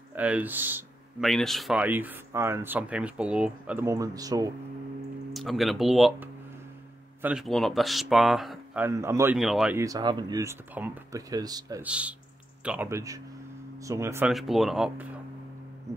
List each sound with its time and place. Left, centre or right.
0.1 s speech: centre
5.3 s speech: centre